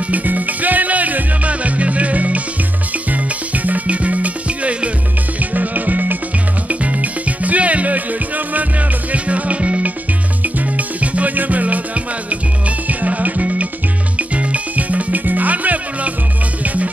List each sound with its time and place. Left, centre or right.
0.1 s music: right